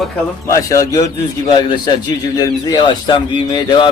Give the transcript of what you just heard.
Bakalım. Maşallah gördüğünüz gibi arkadaşlar civcivlerimiz de yavaştan büyümeye devam.